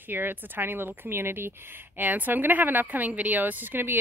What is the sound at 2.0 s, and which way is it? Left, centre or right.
A woman's voice, right.